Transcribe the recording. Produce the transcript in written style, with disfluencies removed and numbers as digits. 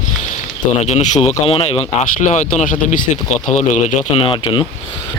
তো ওনার জন্য শুভকামনা, এবং আসলে হয়তো ওনার সাথে বিস্তারিত কথা বলবো এগুলো যত্ন নেওয়ার জন্য।